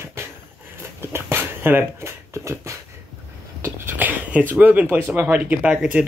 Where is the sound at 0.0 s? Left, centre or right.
Right.